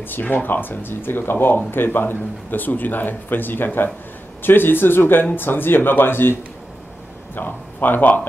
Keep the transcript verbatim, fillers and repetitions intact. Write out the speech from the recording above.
期末考成绩，这个搞不好我们可以把你们的数据拿来分析看看，缺席次数跟成绩有没有关系？啊，画一画。